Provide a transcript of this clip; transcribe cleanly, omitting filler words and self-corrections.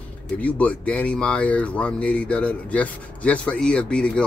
If you book Danny Myers, Rum Nitty, just for EFB to get